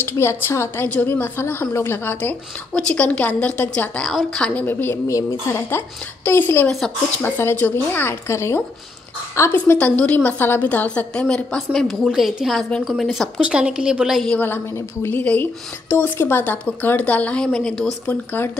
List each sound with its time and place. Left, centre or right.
0.0 s a woman's voice: left
2.7 s a woman's voice: centre
5.0 s a woman's voice: left
9.8 s a woman's voice: centre
11.5 s a woman's voice: centre
12.1 s a woman's voice: centre
13.4 s a woman's voice: centre
14.4 s a woman's voice: left
16.6 s speech: left
18.0 s a woman's voice: left